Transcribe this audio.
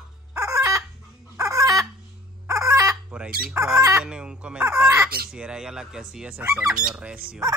Por ahí dijo alguien en un comentario que si era ella la que hacía ese sonido recio.